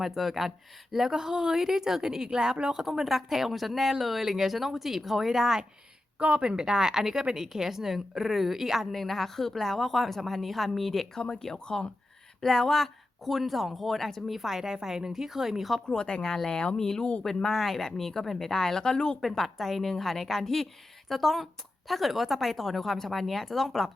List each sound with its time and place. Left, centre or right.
0.0 s speech: centre
2.8 s speech: centre
6.1 s speech: right; by 8.9 s centre
8.9 s speech: centre
11.2 s speech: centre
15.9 s speech: left
17.0 s speech: left
17.2 s speech: centre
19.3 s speech: centre